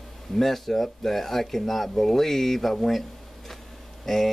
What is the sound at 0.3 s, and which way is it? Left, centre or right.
Speech, centre.